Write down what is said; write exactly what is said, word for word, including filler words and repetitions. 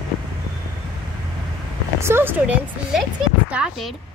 So students, let's get started.